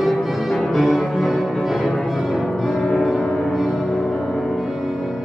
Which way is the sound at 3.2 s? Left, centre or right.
Centre.